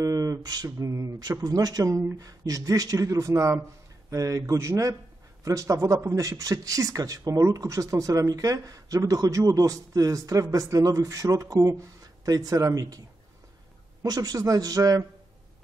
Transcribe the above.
Przepływnością niż 200 litrów na godzinę. Wręcz ta woda powinna się przeciskać pomalutku przez tą ceramikę, żeby dochodziło do stref beztlenowych w środku tej ceramiki. Muszę przyznać, że